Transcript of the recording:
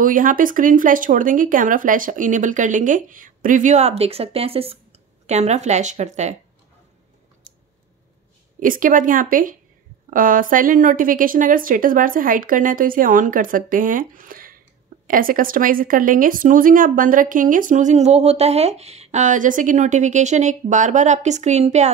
तो यहाँ पे स्क्रीन फ्लैश छोड़ देंगे, camera flash enable कर लेंगे। प्रीव्यू आप देख सकते हैं, ऐसे कैमरा फ्लैश करता है। इसके बाद यहाँ पे साइलेंट नोटिफिकेशन अगर स्टेटस बार से हाइड करना है तो इसे ऑन कर सकते हैं। ऐसे कस्टमाइज कर लेंगे। स्नूजिंग आप बंद रखेंगे। स्नूजिंग वो होता है जैसे कि नोटिफिकेशन एक बार बार आपकी स्क्रीन पे।